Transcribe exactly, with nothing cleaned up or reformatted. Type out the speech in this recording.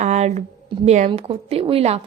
আর ব্যায়াম করতে ওই লাফ।